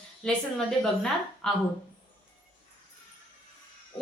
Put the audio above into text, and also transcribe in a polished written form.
लेसनमध्ये बघणार आहोत.